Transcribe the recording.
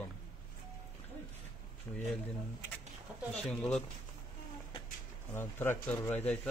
Ушу элдин ишин кылып, анан трактор айдайт.